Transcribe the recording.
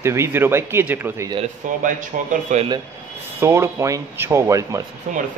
તે V0 by કે જેટલો થઈ જાય. એટલે 100 બાય 6 કરશો એટલે 16.6 વોલ્ટ મળશે. શું મળશે?